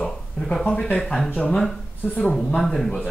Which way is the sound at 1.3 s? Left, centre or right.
Left.